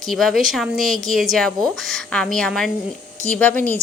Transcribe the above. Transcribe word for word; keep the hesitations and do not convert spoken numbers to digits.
কিভাবে সামনে এগিয়ে যাব, আমি আমার কিভাবে নিজে।